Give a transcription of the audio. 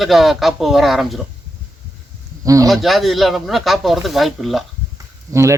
காப்பு வர ஆரம்பிச்சிடும். நல்லா ஜாதி இல்லை அப்படின்னா காப்பு வரதுக்கு வாய்ப்பு இல்லை.